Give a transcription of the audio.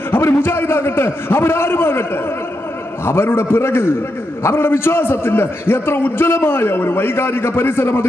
അവർ മുജാഹിദാകട്ടെ, അവരാരുമാകട്ടെ, അവരുടെ പിറകിൽ അവരുടെ വിശ്വാസത്തിന്റെ എത്ര ഉജ്ജ്വലമായ ഒരു വൈകാരിക പരിസരം.